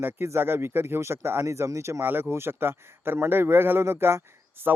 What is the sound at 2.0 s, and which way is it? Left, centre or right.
A man's voice, right.